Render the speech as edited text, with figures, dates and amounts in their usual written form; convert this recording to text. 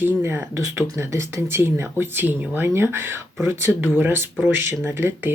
Доступне дистанційне оцінювання, процедура спрощена для тих,